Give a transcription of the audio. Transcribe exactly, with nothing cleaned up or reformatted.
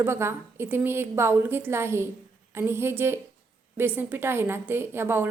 बघा, इथे मी एक बाउल घेतला आहे आणि हे जे बेसन पीठ आहे ना ते या बाउल.